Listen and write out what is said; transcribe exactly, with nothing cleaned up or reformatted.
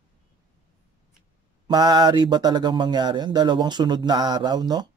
Maaari ba talagang mangyari yun? Dalawang sunod na araw, no?